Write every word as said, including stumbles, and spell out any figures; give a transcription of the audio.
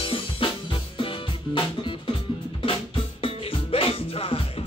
It's bass time.